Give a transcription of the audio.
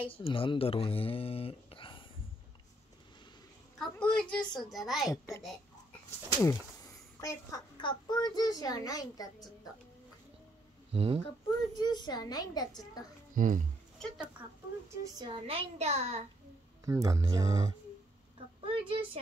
なんだろうね。カップジュースじゃない、これ。うん。これカップジュースはないんだ、ちょっと。うん。カップジュースはないんだ、ちょっと。うん。ちょっとカップジュースはないんだ。うんだね。カップジュース。